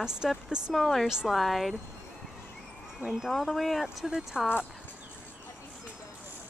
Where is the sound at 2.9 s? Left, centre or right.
Centre.